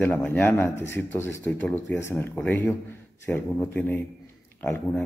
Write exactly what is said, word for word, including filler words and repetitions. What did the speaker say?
De la mañana, antecitos, estoy todos los días en el colegio. Si alguno tiene alguna